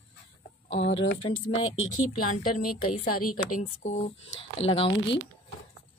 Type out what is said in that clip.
और फ्रेंड्स, मैं एक ही प्लांटर में कई सारी कटिंग्स को लगाऊंगी।